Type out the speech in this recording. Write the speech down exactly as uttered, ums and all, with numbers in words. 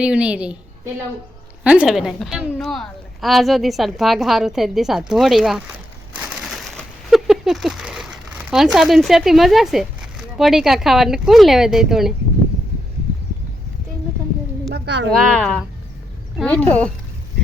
નહીં રહી. હંસાબેન એમ નો હાલે. આ જો દિશા ભાગ હારું થઈ, દિશા ધોડી. વાહ હંસાબેન, શેતી મજા છે. પડીકા ખાવાની કોણ લેવા દે તોણે? વાહ, મીઠો.